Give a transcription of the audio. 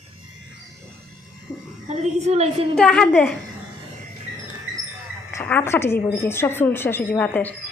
আরে দেখি চুল আইছে নি। তো হাত দে, হাত খাটি যাব দেখি, সব চুল শেষ হয়ে যাব হাতের।